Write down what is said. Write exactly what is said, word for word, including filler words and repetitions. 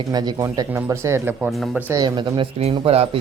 જે contact number છે, એટલે ફોન નંબર છે, એ મેં તમને સ્ક્રીન ઉપર આપી.